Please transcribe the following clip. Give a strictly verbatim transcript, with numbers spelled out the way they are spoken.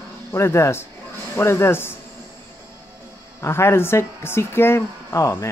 What is this? What is this? A hide and seek, seek game? Oh man.